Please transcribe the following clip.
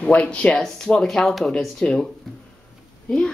White chests. Well, the calico does too. Yeah.